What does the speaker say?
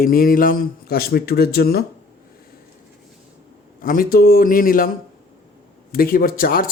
নিয়ে নিলাম কাশ্মীর ট্যুরের জন্য। আমি তো নিয়ে নিলাম, দেখি এবার চার্জ।